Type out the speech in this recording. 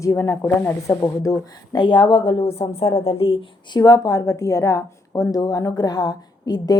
ಜೀವನ ಕೂಡ ನಡೆಸಬಹುದು. ಯಾವಾಗಲೂ ಸಂಸಾರದಲ್ಲಿ ಶಿವ ಪಾರ್ವತಿಯರ ಒಂದು ಅನುಗ್ರಹ ಇದ್ದೇ.